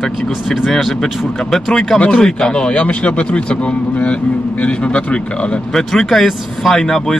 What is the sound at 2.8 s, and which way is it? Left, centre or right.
A man's voice, left.